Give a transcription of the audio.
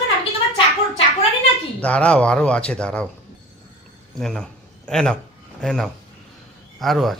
আমি কি তোমার চাকরানি নাকি? দাঁড়াও, আরও আছে, দাঁড়াও। এ নাও, এ নাও, এ নাও, আরও আছে।